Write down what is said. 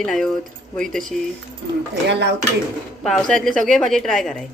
नाही होत वही तशी. तर या लावते. पावसाळ्यातले सगळे भाजी ट्राय करायची.